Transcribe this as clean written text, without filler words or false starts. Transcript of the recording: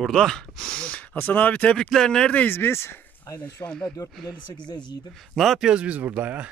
Burada. Hasan abi tebrikler. Neredeyiz biz? Aynen, şu anda 4058'deyiz yiğidim. Ne yapıyoruz biz burada ya?